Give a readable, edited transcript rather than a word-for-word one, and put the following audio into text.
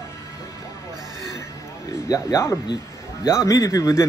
Y'all media people didn't.